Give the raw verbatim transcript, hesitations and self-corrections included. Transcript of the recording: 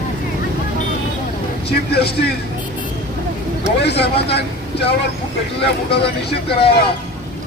Chief justice Gavai साहेबांच्यावर फेकलेल्या बुटाचा निषेध करावा.